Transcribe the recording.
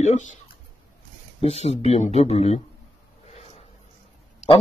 Yes, this is BMW. I'm